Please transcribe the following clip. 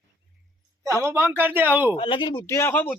તે અમે બંધ કરી દે આવું. લગીર બુદ્ધિ રાખો.